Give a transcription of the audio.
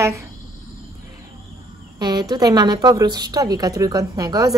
Tutaj mamy powrót szczawika trójkątnego.